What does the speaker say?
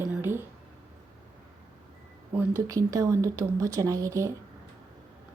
ನೋಡಿ, ಒಂದಕ್ಕಿಂತ ಒಂದು ತುಂಬ ಚೆನ್ನಾಗಿದೆ.